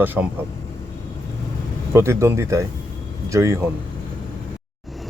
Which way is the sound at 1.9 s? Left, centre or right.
Centre.